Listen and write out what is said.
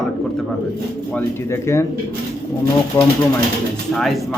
Collect করতে পারবেন। Quality দেখেন, কোনো কম্প্রোমাইজ নেই, সাইজ।